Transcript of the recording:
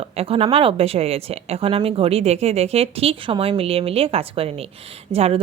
এখন আমার অভ্যেস হয়ে গেছে। এখন আমি ঘড়ি দেখে দেখে ঠিক সময় মিলিয়ে মিলিয়ে কাজ করে নিই। ঝাড়ু।